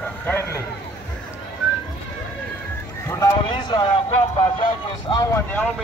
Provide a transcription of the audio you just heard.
Kindly. Tunauliza ya kwamba judges hawa ni how.